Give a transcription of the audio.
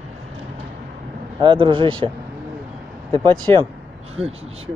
А, дружище, ты под чем?